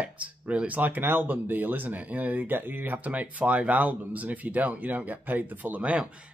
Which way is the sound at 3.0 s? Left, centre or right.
Right.